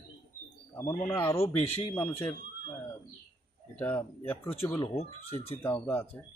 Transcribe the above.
আমার মনে হয় আরও বেশি মানুষের এটা অ্যাপ্রোচেবল হোক, সেই চিন্তা ভাবনা আছে।